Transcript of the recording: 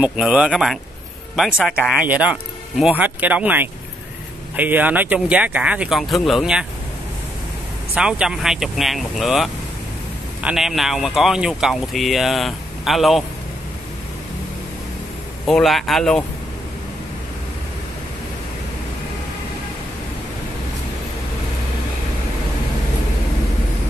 Một ngựa các bạn, bán xa cạ vậy đó, mua hết cái đống này thì nói chung giá cả thì còn thương lượng nha. 620.000 một ngựa. Anh em nào mà có nhu cầu thì alo. Hola alo.